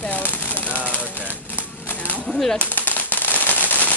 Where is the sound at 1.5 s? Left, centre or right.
Left.